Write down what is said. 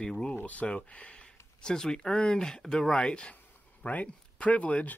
Rules. So since we earned the right, privilege.